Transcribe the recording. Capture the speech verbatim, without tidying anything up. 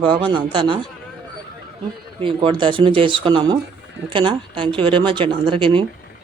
బాగుంది అంతానా. మేము కూడా దర్శనం చేసుకున్నాము. ఓకేనా? Thank you very much అండి అందరికీ.